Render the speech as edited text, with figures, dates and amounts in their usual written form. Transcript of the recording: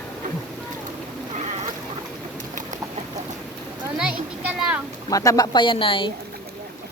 Nanay, hindi ka lang. Mataba pa yan, Nay.